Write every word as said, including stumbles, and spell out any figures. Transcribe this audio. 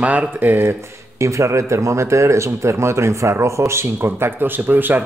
Smart eh, Infrared Thermometer es un termómetro infrarrojo sin contacto. Se puede usar.